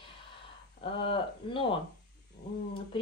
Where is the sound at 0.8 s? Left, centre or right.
Centre.